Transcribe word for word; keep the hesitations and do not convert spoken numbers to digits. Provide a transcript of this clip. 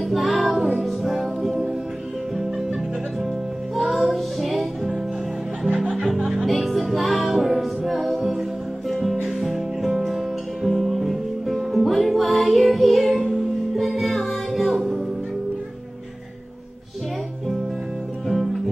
Flowers grow. Oh shit makes the flowers grow. I wondered why you're here, but now I know. Shit.